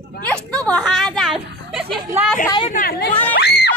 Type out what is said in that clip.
यस्तो भयो आज। लाज आयो।